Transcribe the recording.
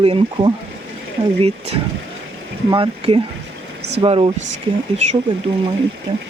Ялинку від марки Сваровські. І що ви думаєте?